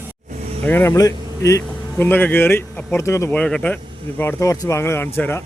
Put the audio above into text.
അങ്ങനെ നമ്മൾ ഈ കുന്നൊക്കെ കയറി അപ്പുറത്തേക്കൊന്ന് പോയോക്കട്ടെ. ഇനിയിപ്പോൾ അടുത്ത കുറച്ച് ഭാഗങ്ങൾ കാണിച്ചു തരാം.